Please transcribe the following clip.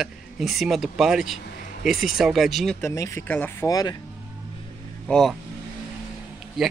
Em cima do pallet. Esse salgadinho também fica lá fora. Ó. E